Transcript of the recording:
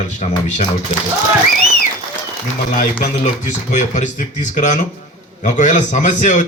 ఆ విషయాన్ని ఒకటి దయచేసి మిమ్మల్ని ఆ ఇబ్బందుల్లోకి తీసుకుపోయే పరిస్థితికి తీసుకురాను. ఒకవేళ సమస్య.